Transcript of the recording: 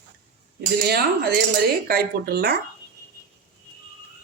இதுலேயும் அதே மாதிரி காய் போட்டுடலாம்.